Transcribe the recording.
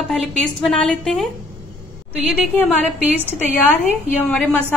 पहले पेस्ट बना लेते हैं। तो ये देखिए हमारा पेस्ट तैयार है। ये हमारे